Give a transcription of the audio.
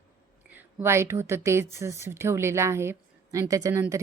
White होतं तेच ठेवलेलं आहे. आणि त्याच्यानंतर.